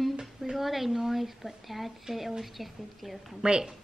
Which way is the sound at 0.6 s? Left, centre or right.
Centre.